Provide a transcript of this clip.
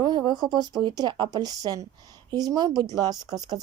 Другий вихопив з повітря апельсин. "Візьми, будь ласка", – сказав.